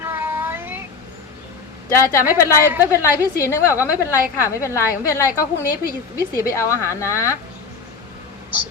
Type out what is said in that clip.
จ้าจ้าไม่เป็นไรไม่เป็นไรพี่ศรีนึกไม่ออกก็ไม่เป็นไรค่ะ ไม่เป็นไรไม่เป็นไรก็พรุ่งนี้พี่ศรีไปเอาอาหารนะ